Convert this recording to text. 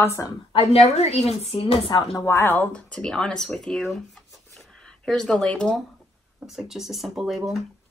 Awesome. I've never even seen this out in the wild, to be honest with you. Here's the label. Looks like just a simple label.